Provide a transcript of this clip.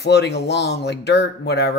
Floating along like dirt and whatever.